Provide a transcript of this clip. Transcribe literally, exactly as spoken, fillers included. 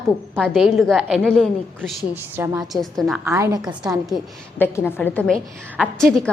పదేళ్లుగా ఎనలేని కృషి, శ్రమ చేస్తున్న ఆయన కష్టానికి దక్కిన ఫలితమే అత్యధిక.